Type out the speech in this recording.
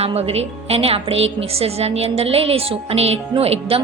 સામગ્રી એને આપણે એક મિક્સર જારની અંદર લઈ લઈશું અને એકનું એકદમ.